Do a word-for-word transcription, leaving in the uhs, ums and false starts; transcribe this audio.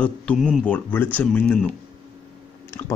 അത് തുമ്മുമ്പോൾ വെളിച്ചം മിന്നുന്നു.